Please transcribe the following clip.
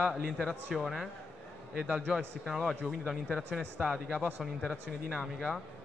L'interazione e dal joystick analogico, quindi da un'interazione statica passa a un'interazione dinamica.